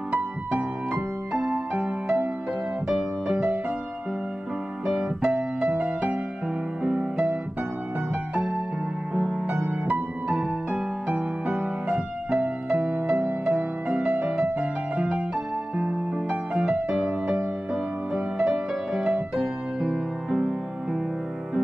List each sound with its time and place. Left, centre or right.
0.1 s music: centre
4.8 s keyboard: centre
6.8 s music: centre
9.1 s music: centre
9.8 s music: right
10.3 s music: centre
11.1 s music: right